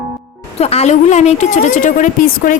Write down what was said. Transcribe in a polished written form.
তো আলুগুলো আমি একটু ছোটো ছোটো করে পিস করে।